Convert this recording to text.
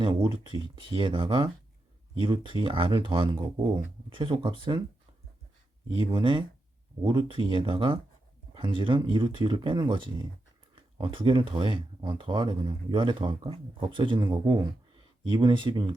5루트 2 D에다가 2루트 2 R을 더하는 거고, 최소값은 2분의 5루트 2에다가 반지름 2루트 2를 빼는 거지. 두 개를 더해. 더하래. 그냥 위아래 더할까? 없어지는 거고 2분의 10이니까.